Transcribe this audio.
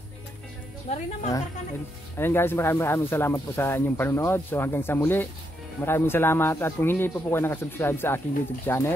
Ayan guys, maraming maraming salamat po sa inyong panonood. So hanggang sa muli, maraming salamat, at kung hindi pa po kayo nakasubscribe sa aking YouTube channel,